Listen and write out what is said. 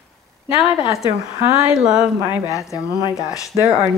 Now my bathroom. I love my bathroom. Oh my gosh, there are